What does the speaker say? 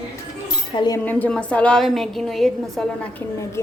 ખાલી એમને એમ જે મસાલો આવે મેગીનો, એ જ મસાલો નાખીને મેગી.